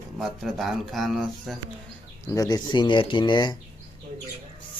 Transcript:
মাত্র ধান খাওয়ানো হচ্ছে। যদি চিনে টিনে।